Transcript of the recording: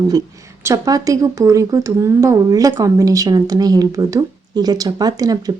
ಚಪಾತಿಗೂ ಪೂರಿಗೂ ತುಂಬ ಒಳ್ಳೆ ಕಾಂಬಿನೇಷನ್ ಅಂತಲೇ ಹೇಳ್ಬೋದು. ಈಗ ಚಪಾತಿನ.